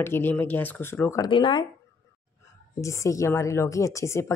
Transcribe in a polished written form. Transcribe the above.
के लिए हमें गैस को स्लो कर देना है, जिससे कि हमारी लौकी अच्छे से पक।